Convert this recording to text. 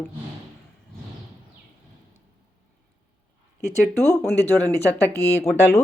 ఈ చెట్టు ఉంది చూడండి, చెట్టకి గుడ్డలు.